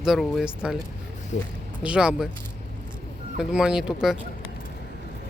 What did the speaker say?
Здоровые стали. Кто? Жабы. Я думаю, они только.